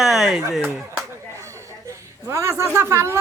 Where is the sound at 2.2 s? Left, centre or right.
Right.